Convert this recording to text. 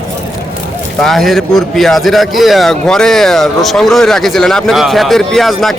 তাহেরপুর পেঁয়াজ, এটা কি ঘরে সংগ্রহে রাখেছিলেন আপনি? কি ক্ষেতের পেঁয়াজ না?